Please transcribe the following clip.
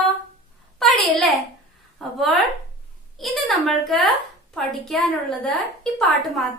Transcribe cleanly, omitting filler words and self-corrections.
പാടിയല്ലേ? അപ്പോൾ ഇന്ന് നമ്മൾക്ക് പഠിക്കാനുള്ളത് ഈ പാട്ട് മാത്രം.